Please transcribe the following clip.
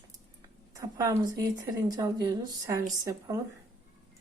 Tabağımızı yeterince alıyoruz. Servis yapalım.